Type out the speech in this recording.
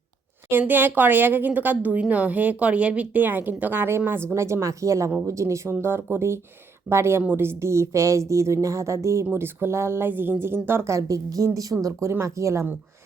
এন্দি I কড়াইয়াকে কিন্তু কার দুই ন হে কড়াইয়ার ভিতরে আই কিন্তু আরে মাছগুনা যে মাখিয়ে এলাম বুঝিনি, সুন্দর করে বাড়িয়া মরিচ দি, পেঁয়াজ দি, ধনিয়া হাতা দি, মরিচ খোলা লাই জিগিন জিগিন দরকার বেগিন দি সুন্দর করে মাখিয়ে এলাম।